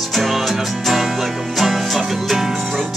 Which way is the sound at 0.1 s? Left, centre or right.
Centre.